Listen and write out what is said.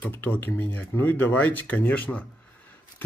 Чтоб токи менять. Ну и давайте, конечно,